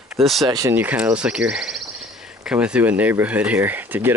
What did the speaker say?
This section, you kind of looks like you're coming through a neighborhood here to get